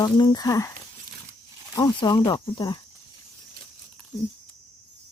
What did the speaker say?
อกหนึ่งค่ะ เอ้า สองดอกพุ่นตัวนะ